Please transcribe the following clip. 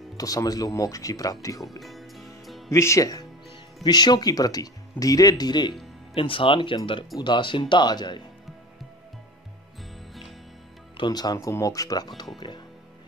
तो समझ लो मोक्ष की प्राप्ति हो गई। विषयों की प्रति धीरे धीरे इंसान के अंदर उदासीनता आ जाए तो इंसान को मोक्ष प्राप्त हो गया।